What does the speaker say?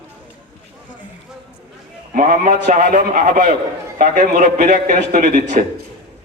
মোহাম্মদ শাহ আলম আহ্বায়ক, তাকে মুরব্বীরা ক্রেস্ট তুলে দিচ্ছে।